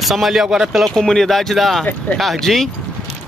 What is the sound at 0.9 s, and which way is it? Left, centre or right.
Speech, centre.